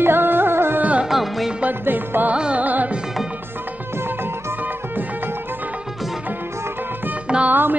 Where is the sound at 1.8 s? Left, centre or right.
Right.